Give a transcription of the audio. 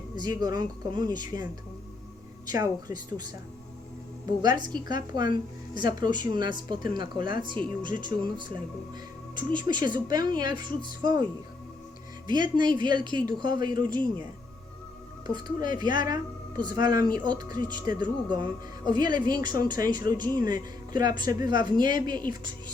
Z jego rąk komunię świętą, ciało Chrystusa. Bułgarski kapłan zaprosił nas potem na kolację i użyczył noclegu. Czuliśmy się zupełnie jak wśród swoich, w jednej wielkiej duchowej rodzinie. Powtórę, wiara pozwala mi odkryć tę drugą, o wiele większą część rodziny, która przebywa w niebie i w